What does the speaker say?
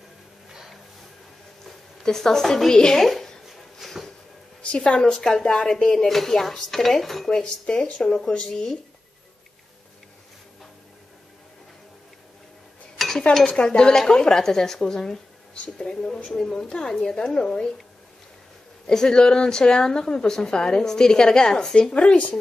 Te sto a seguire. Si fanno scaldare bene le piastre, queste sono così. Si fanno scaldare. Dove le comprate te, scusami? Si prendono su in montagna da noi. E se loro non ce le hanno, come possono fare? Sti ragazzi? Bravissimo.